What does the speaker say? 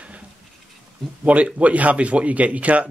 What you have is what you get. You can't